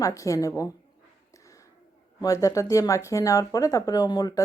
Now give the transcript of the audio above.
মাখিয়ে নেব। ময়দাটা দিয়ে মাখিয়ে নেওয়ার পরে তারপরে অমুলটা।